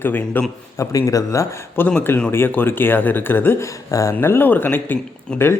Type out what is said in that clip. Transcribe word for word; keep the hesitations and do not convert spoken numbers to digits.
வேண்டும் அப்படிங்கிறது தான் பொதுமக்களினுடைய கோரிக்கையாக இருக்கிறது. நல்ல ஒரு கனெக்டிங் டெல்.